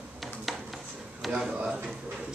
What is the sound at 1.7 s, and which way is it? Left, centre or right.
Speech, right.